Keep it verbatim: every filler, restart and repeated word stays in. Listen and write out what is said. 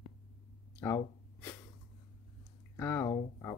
Au. Au. Au.